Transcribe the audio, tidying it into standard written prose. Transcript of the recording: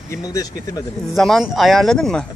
Gimbal'da hiç getirmedim. Zaman ayarladın mı?